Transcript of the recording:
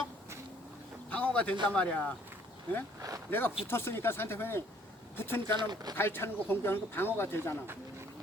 방어가 된단 말이야. 예? 내가 붙었으니까 상대편이 붙으니까는 발 차는 거 공격하는 거 방어가 되잖아.